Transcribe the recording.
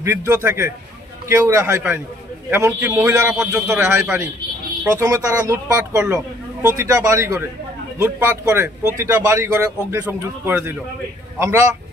বৃদ্ধ থেকে কেউ রেহাই পায়নি, এমনকি মহিলারা পর্যন্ত রেহাই পায়নি। প্রথমে তারা লুটপাট করলো প্রতিটা বাড়ি ঘরে, লুটপাট করে প্রতিটা বাড়ি ঘরে অগ্নিসংযোগ করে দিল। আমরা